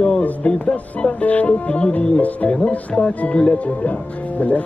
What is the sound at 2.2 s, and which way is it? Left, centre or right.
Speech, left.